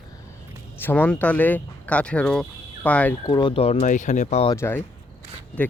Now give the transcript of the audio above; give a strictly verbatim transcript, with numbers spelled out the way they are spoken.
সমানতালে কাঠেরও পায়ের কুড়ো দর্না এখানে পাওয়া যায়।